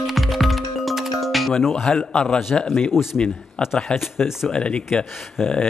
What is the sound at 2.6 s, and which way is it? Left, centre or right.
Speech, centre.